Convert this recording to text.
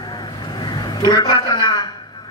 Tumepata na